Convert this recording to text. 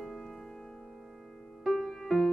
(no speech)